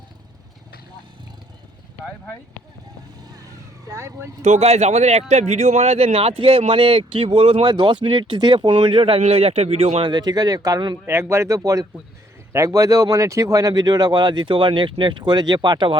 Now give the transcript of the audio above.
তো গাইজ, আমাদের একটা ভিডিও বানাতে না থেকে মানে কি বলবো তোমার, 10 মিনিট থেকে 15 মিনিটও টাইম লেগে যায় একটা ভিডিও বানাতে, ঠিক আছে? কারণ একবারে তো মানে ঠিক হয় না ভিডিওটা করা, দ্বিতীয়বার নেক্সট নেক্সট করে যে পার্টটা ভালো।